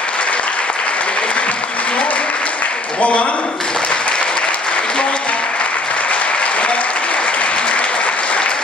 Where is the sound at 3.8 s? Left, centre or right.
Left.